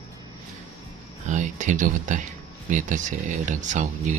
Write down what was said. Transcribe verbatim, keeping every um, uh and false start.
Đấy, thêm dấu vân tay. Bây giờ ta sẽ ở đằng sau như.